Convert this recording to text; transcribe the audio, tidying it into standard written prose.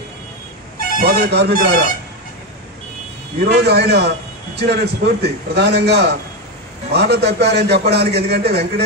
సోదర కార్మికులారా, ఈరోజు ఆయన ఇచ్చిన స్ఫూర్తి ప్రధానంగా మాట తప్పారని చెప్పడానికి, ఎందుకంటే వెంకటేశ్వర.